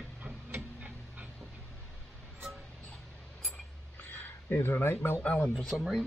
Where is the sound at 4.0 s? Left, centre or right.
Left.